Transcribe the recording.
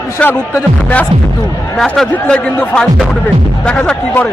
বিশাল উত্তেজনা ম্যাচ, কিন্তু ম্যাচটা জিতলে কিন্তু ফাইনালে উঠবে। দেখা যাক কি করে।